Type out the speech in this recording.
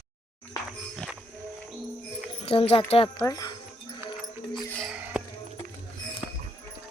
इथून जातोय आपण.